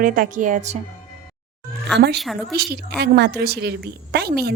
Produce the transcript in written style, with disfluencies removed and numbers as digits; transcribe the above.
তাকিয়ে আছে। আমার শানু পিসির একমাত্র ছেলের বিয়ে, তাই মেহেন্দি।